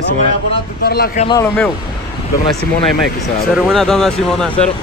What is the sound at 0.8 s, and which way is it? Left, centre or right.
Speech, left.